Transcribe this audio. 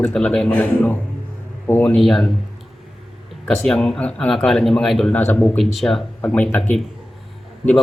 Talaga yung mga idol, no? Huni yan. Kasi ang akala niya mga idol, nasa bukid siya pag may takip. Di ba?